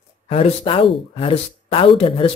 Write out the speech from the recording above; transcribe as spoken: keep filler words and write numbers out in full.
Harus tahu, harus tahu dan harus.